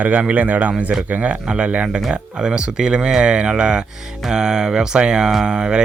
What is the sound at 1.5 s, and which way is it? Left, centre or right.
Speech, right.